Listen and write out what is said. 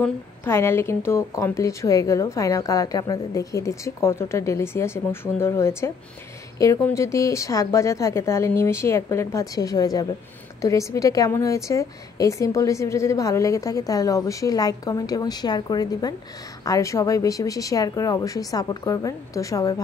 Finally কিন্তু complete হয়ে গেল। ফাইনাল কালারটা আপনাদের দেখিয়ে দিচ্ছি কতটা ডেলিসিয়াস এবং সুন্দর হয়েছে। এরকম যদি শাক ভাজা থাকে তাহলে নিমেষেই এক প্লেট ভাত শেষ হয়ে যাবে। তো রেসিপিটা কেমন হয়েছে, এই সিম্পল রেসিপিটা যদি ভালো লেগে থাকে তাহলে অবশ্যই লাইক, কমেন্ট এবং শেয়ার করে দিবেন। আর সবাই বেশি বেশি শেয়ার করে অবশ্যই সাপোর্ট করবেন। তো সবাই।